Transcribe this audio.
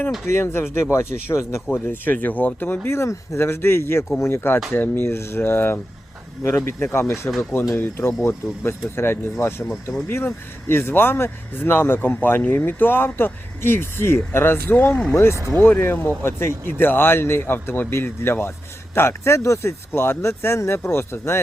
Клієнт завжди бачить, що знаходиться, що з його автомобілем. Завжди є комунікація між виробітниками, що виконують роботу безпосередньо з вашим автомобілем, і з вами, з нами, компанією Міту Авто. І всі разом ми створюємо оцей ідеальний автомобіль для вас. Так, це досить складно, це не просто. Знаєте.